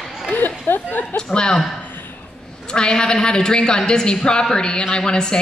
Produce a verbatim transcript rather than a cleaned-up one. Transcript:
Well, I haven't had a drink on Disney property, and I want to say